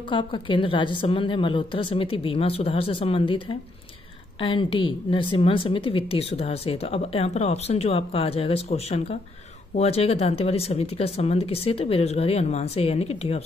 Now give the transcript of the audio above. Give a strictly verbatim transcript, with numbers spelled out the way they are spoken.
का आपका केंद्र राज्य संबंध है, मल्होत्रा समिति बीमा सुधार से संबंधित है एंड डी नरसिम्हन समिति वित्तीय सुधार से है। तो अब यहाँ पर ऑप्शन जो आपका आ जाएगा इस क्वेश्चन का वो आ जाएगा दांतेवाली समिति का संबंध किससे, तो बेरोजगारी अनुमान से, यानी कि डी ऑप्शन।